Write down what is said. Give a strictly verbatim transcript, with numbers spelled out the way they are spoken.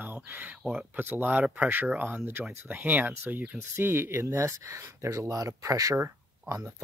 Or it puts a lot of pressure on the joints of the hand. So you can see in this, there's a lot of pressure on the thumb.